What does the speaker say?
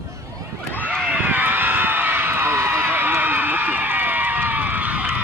Not even looking.